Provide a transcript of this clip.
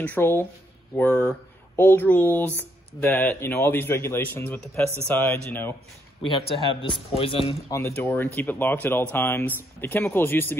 Control were old rules that, you know, all these regulations with the pesticides, you know, we have to have this poison on the door and keep it locked at all times. The chemicals used to be